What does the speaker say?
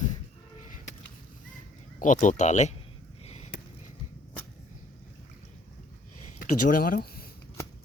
কত তালে, একটু জোরে মারো।